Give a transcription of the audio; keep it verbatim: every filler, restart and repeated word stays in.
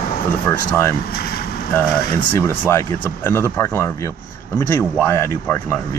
for the first time uh, and see what it's like. It's a, another parking lot review. Let me tell you why I do parking lot reviews.